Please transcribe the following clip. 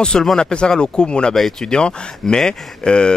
Seulement napesaka lokumu na baétudiant, mais.